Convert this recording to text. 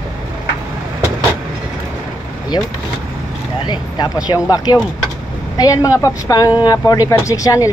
Ayun. Dali. Tapos yung vacuum. Ayan mga paps, pang 45.6 yan.